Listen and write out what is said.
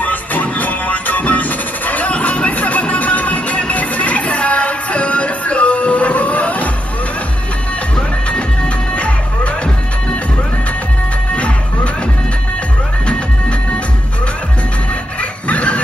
Down to the floor.